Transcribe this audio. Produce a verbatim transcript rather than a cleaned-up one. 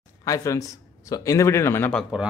Hi friends, so இந்த வீடியோவில் நம்ம என்ன பார்க்க போகிறோம்?